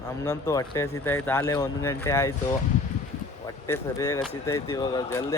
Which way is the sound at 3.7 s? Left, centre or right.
Centre.